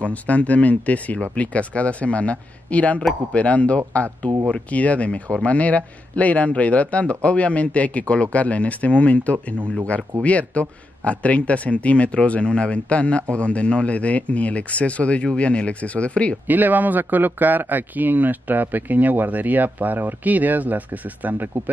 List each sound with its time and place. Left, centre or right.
0.0 s speech: left
16.4 s speech: right